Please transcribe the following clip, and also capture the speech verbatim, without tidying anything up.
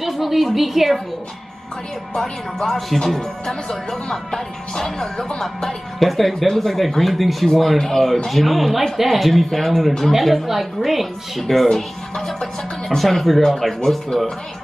Just released Be Careful. She did. That's that. That looks like that green thing she wore in uh, Jimmy. I don't like that. Jimmy Fallon or Jimmy Kimmel. That looks like Grinch. It does. I'm trying to figure out like what's the.